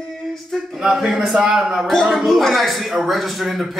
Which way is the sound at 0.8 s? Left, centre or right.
Centre.